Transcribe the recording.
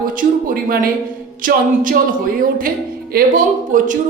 প্রচুর পরিমাণে চঞ্চল হয়ে ওঠে এবং প্রচুর।